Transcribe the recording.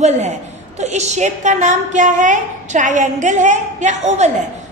है। तो इस शेप का नाम क्या है? ट्रायंगल है या ओवल है?